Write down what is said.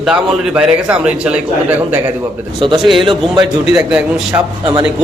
দাম অলরেডি বাইরে গেছে, আমরা ইনশাআল্লাহ এই কবুতরটা এখন দেখাই দেবো আপনাদের। সো দর্শক, এই হলো বোম্বাই জুটি, দেখতেন একদম সাপ মানে।